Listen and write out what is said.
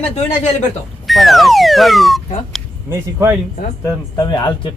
મેં ધોઈ નાખ્યો એલી તો. પણ હવે શીખવાડ્યું. હા? મેં શીખવાડ્યું. હા? તો તમે હાલ.